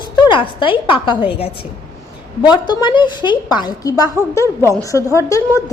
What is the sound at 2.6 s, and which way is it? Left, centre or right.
A woman's voice, centre.